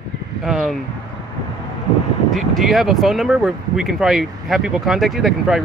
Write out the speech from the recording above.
Do you have a phone number where we can probably have people contact you that can probably